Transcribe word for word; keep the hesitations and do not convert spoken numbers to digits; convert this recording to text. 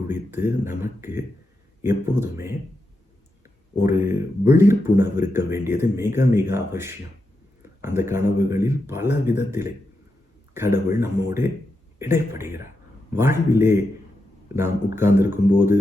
குறித்து நமக்கு எப்போதுமே ஒரு விழிப்புணர்வு இருக்க வேண்டியது மிக மிக அவசியம். அந்த கனவுகளில் பல விதத்திலே கடவுள் நம்மோடு இடைப்படுகிறார். வாழ்விலே நாம் உட்கார்ந்திருக்கும் போது.